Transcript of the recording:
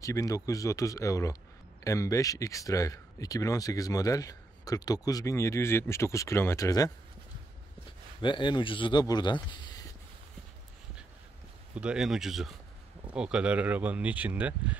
2930 euro. M5 xDrive 2018 model, 49.779 kilometrede. Ve en ucuzu da burada. Bu da en ucuzu. O kadar arabanın içinde.